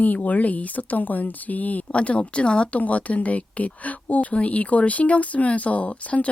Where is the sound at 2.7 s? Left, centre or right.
Left.